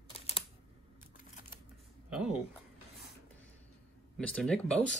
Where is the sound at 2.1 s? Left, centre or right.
Centre.